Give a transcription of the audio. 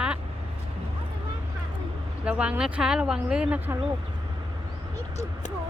ระวังนะคะ ระวังลื่นนะคะลูก นี่จุดโถ